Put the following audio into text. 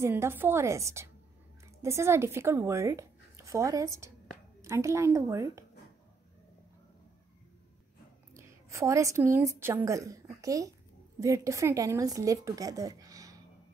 In the forest. This is a difficult word. Forest. Underline the word. Forest means jungle, okay, where different animals live together.